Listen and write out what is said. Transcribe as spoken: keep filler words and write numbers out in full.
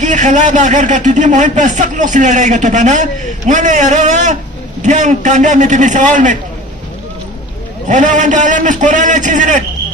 खिलाफ अगर गतुदी मुहिम पर सख्त लोग से लड़ाई तो बना मैंने यारा ध्यान कामयाब में भी सवाल में। खुदावंद आलम इस कुरान चीज।